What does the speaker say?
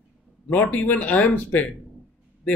Not even I am spared. They